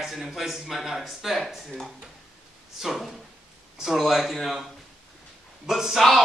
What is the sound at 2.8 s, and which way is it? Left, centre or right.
A man's voice, centre.